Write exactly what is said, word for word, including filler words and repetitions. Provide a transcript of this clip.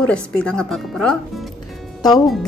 Recipe தாங்க பார்க்க போகிறோம். தவு.